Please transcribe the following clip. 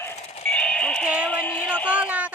โอเค วันนี้เราก็ลา